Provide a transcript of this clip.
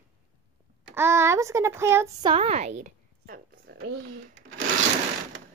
I was gonna play outside. Oh, sorry.